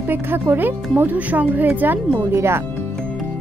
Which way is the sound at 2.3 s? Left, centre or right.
Right.